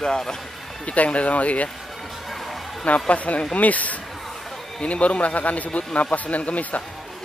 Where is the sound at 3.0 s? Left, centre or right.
Left.